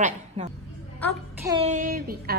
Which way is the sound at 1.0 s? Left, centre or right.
Centre.